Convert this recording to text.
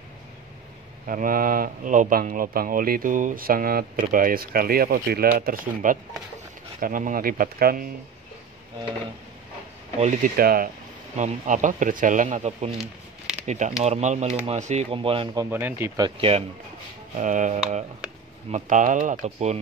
Karena lubang-lubang oli itu sangat berbahaya sekali apabila tersumbat, karena mengakibatkan oli tidak berjalan ataupun tidak normal melumasi komponen-komponen di bagian metal ataupun.